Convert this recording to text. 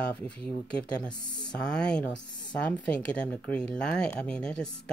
If you would give them a sign or something, give them the green light. I mean, they're just